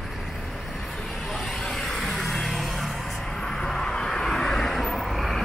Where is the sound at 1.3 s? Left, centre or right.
Centre.